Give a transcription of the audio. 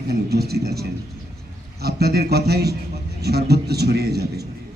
এখানে উপস্থিত আছেন, আপনাদের কথাই সর্বত্র ছড়িয়ে যাবে।